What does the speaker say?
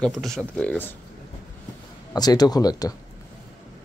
কাপড়টার সাথে রয়ে গেছে। আচ্ছা, এটাও খোলো একটা।